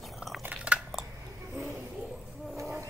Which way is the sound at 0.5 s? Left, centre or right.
Centre.